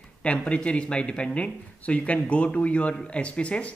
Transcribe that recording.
Temperature is my dependent. So you can go to your SPSS.